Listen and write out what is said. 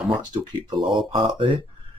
I might still keep the lower part there.